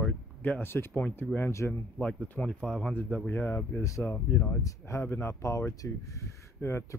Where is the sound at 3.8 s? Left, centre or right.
Left.